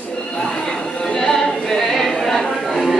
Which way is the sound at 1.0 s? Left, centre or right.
Centre.